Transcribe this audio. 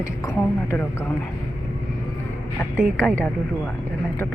ဒီ corn ကတော်တော်ကောင်းတယ်အသေးကြိုက်တာလို့လို့อ่ะဒါပေမဲ့တော်